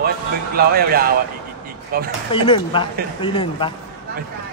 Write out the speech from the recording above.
ว่ามึงเราก็ยาวๆอ่ะอีกประมาณ ตี 1ปะตี 1ปะ